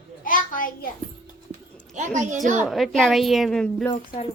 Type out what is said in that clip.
જો એટલા વાગે અમે બ્લોગ ચાલુ.